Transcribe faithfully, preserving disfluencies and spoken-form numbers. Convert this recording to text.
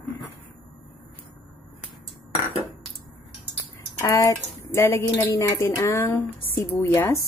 At lalagay na rin natin ang sibuyas.